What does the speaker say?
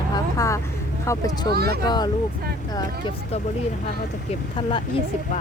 นะคะค่าเข้าไปชมแล้วก็รูปเก็บสตรอเบอรี่นะคะเขาจะเก็บท่านละ 20 บาท